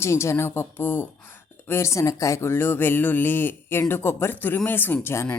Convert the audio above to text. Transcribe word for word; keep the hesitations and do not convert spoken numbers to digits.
శనగపప్పు, వేరుశనక్కాయ గుళ్ళు, వెల్లుల్లి, ఎండు కొబ్బరి తురిమేసి ఉంచాను.